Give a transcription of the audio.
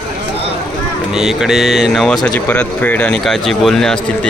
आणि इकडे नवसाची परतफेड आणि काय जे बोलणे असतील ते.